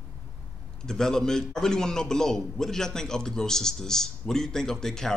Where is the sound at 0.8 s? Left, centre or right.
Centre.